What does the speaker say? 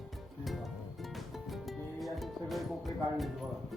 हे बघा. हे असे सगळे कोपरे काढले बघा.